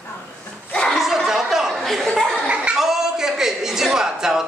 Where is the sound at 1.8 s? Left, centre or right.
Centre.